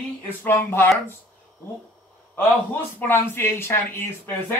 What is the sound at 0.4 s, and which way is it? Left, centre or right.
Speech, left.